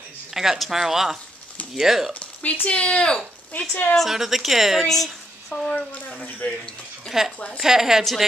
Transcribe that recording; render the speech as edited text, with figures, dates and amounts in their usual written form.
I got tomorrow off. Yeah. Me too. Me too. So do the kids. 3, 4, whatever. I'm debating. Pat had today.